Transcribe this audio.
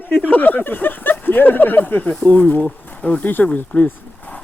ಅಯ್ಯೋ, T shirt please.